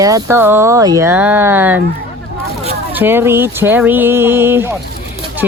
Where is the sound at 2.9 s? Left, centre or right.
Centre.